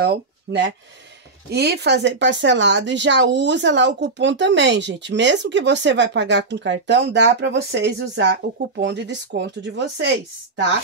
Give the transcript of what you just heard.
Né? E fazer parcelado e já usa lá o cupom também, gente. Mesmo que você vai pagar com cartão, dá pra vocês usar o cupom de desconto de vocês, tá?